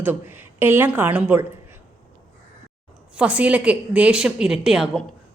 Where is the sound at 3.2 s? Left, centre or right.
Centre.